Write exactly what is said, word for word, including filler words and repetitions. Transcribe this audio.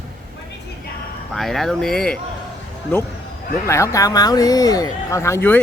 ไปแล้วตรงนี้ นุกนุกไหลเข้ากลางมาตรงนี้เข้าทางยุ้ย